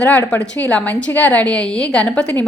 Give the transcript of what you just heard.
ఆడపడుచు ఇలా మంచిగా రెడీ అయ్యి గణపతి.